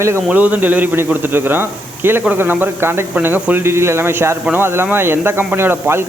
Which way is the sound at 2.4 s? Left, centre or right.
Right.